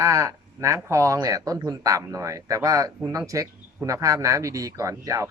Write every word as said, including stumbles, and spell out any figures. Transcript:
ถ้าน้ำคลองเนี่ยต้นทุนต่ำหน่อย แต่ว่าคุณต้องเช็คคุณภาพน้ำดีๆก่อนที่จะเอา